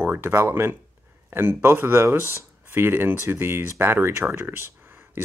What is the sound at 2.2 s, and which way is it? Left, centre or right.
Speech, left.